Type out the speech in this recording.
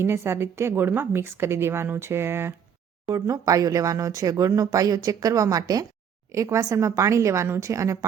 ઘીને સારી રીતે ગોળમાં મિક્સ કરી દેવાનું છે. ગોળનો પાયો લેવાનો છે. ગોળનો પાયો ચેક કરવા માટે એક વાસણમાં પાણી લેવાનું છે અને